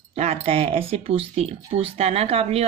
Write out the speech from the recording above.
आता है, ऐसे पूछता ना काबली।